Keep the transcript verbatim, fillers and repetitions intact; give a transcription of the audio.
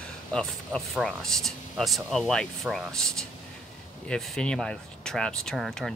A, a frost, a, a light frost. If any of my traps turn, turn.